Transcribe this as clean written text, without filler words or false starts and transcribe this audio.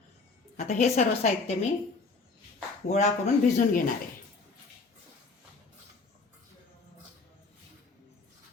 आता हे सर्व साहित्य मी गोळा करून भिजून घेणार आहे.